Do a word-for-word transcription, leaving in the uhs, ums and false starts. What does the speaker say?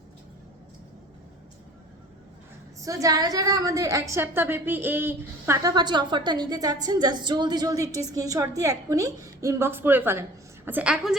So যারা যারা আমাদের এক সপ্তাহ ব্যাপী এই ফাটাফাটি অফারটা নিতে চাচ্ছেন, জাস্ট জলদি জলদি একটু স্ক্রিনশট দিয়ে এক্ষুনি ইনবক্স করে ফেলেন। আচ্ছা, এখন।